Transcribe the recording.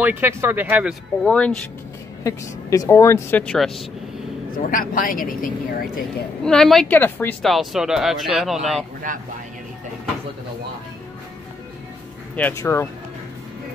Only Kickstart they have is orange citrus. So we're not buying anything here, I take it. I might get a freestyle soda, actually. I don't know. We're not buying anything, because look at the line. Yeah, true.